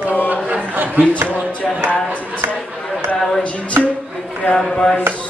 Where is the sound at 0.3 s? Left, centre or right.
Right.